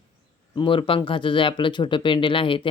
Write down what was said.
मोरपंखाचं जे आपलं छोटं पेंडेल आहे ते.